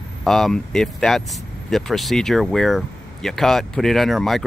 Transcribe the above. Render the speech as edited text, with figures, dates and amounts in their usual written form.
If that's the procedure where you cut, put it under a microscope.